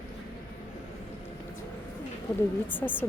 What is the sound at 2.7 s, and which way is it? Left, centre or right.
Speech, centre.